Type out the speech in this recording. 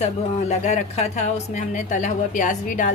सब लगा रखा था, उसमें हमने तला हुआ प्याज भी डाल।